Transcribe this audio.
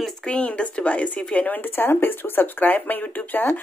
Screen industry wise. If you are new in the channel, please do subscribe my YouTube channel.